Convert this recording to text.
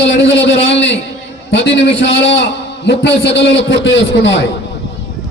అడుగుల దూరాన్ని 10 నిమిషాల 30 సెకండ్లు పూర్తి చేసుకున్నాయి.